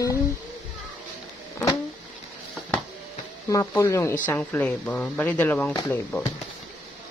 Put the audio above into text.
Maple yung isang flavor. Bali, dalawang flavor.